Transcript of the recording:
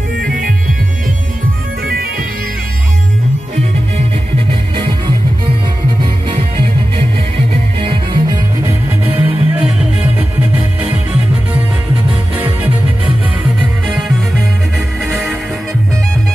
(no speech)